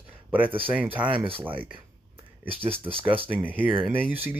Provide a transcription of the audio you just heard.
But at the same time, it's like, it's just disgusting to hear. And then you see